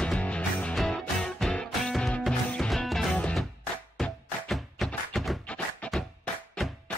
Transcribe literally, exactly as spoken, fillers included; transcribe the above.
(no speech)